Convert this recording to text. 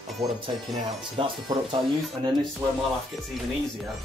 of what I'm taking out. So that's the product I use, and then this is where my life gets even easier.